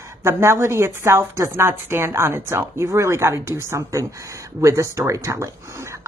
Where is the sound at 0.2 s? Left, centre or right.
Right.